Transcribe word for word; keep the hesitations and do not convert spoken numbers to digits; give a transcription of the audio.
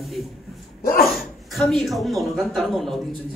Ti khami kha um non lo kan tar non lo ding chun.